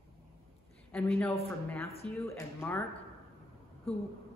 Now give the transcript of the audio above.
And we know from Matthew and Mark, who